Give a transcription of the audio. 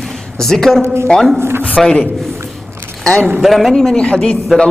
Zikr on Friday. And there are many, many hadith that